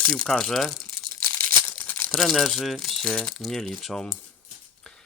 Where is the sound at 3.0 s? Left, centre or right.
Centre.